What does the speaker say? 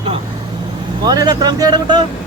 മോനെ, എത്രാമത്തെ കൂട്ടോ?